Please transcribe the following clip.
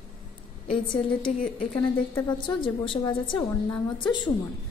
এই ছেলেটি এখানে দেখতে পাচ্ছ যে বসে বাজাচ্ছে, ওর নাম হচ্ছে সুমন।